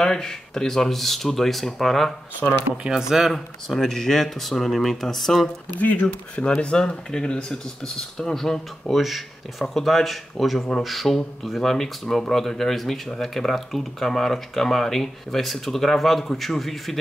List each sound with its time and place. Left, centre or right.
0.0 s speech: centre
2.8 s speech: centre
3.3 s speech: centre
5.8 s speech: left
6.3 s speech: left
8.9 s speech: centre